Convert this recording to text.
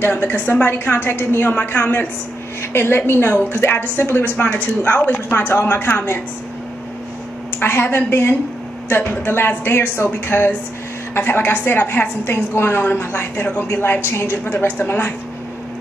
Done, because somebody contacted me on my comments and let me know, because I just simply responded to, I always respond to all my comments. I haven't been the last day or so because I've had, like I said, I've had some things going on in my life that are going to be life-changing for the rest of my life.